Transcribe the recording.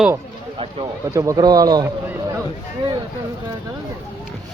પચો બકરો વાળો.